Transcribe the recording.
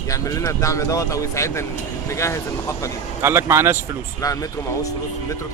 يعمل لنا الدعم دوت أو يساعدنا نجهز المحطة دي. قال لك معناش فلوس. لا، المترو معهوش فلوس، المترو.